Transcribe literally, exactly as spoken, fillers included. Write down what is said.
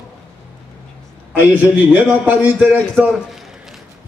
A jeżeli nie ma pani dyrektor,